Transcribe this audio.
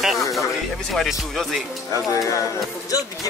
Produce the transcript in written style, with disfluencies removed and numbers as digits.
Everything I do, just dey. Just begin.